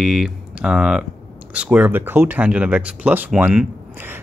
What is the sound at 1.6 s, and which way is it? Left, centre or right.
Speech, right.